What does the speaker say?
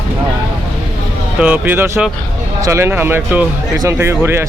তো প্রিয় দর্শক, চলেন আমরা একটু পিছন থেকে ঘুরে আসি।